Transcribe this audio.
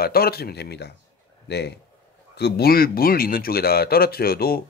떨어뜨리면 됩니다. 네. 그 물 있는 쪽에다가 떨어뜨려도.